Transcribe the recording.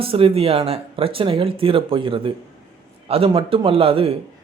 ரீதியான பிரச்சனைகள் தீரப்போகிறது. அது மட்டுமல்லாது.